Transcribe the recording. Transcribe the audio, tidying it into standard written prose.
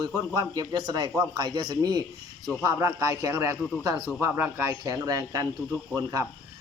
คนความเจ็บจะสะได้ความไข่จะสมีสุขภาพร่างกายแข็งแรงทุกๆท่านสุขภาพร่างกายแข็งแรงกันทุกๆคนครับ